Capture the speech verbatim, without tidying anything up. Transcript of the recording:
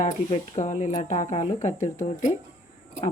డాట్లు పెట్టుకోవాలి. ఇలా టాకాలు కత్తిరితోటి.